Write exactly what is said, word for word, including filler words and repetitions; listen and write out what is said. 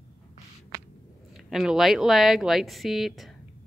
And a light leg, light seat.